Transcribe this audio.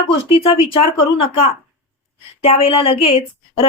गोष्टीचा विचार करू नका. त्यावेळेला लगेच.